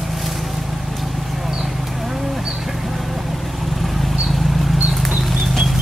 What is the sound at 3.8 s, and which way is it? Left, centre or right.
Vehicle, centre.